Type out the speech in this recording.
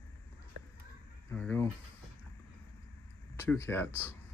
There we go. Two cats.